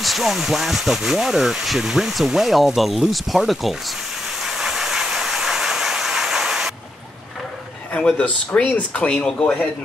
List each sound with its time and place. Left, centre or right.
0.0 s speech: centre
4.4 s vehicle: centre
8.2 s speech: centre